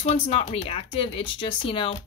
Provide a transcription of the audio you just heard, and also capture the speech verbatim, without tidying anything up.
This one's not reactive, it's just, you know,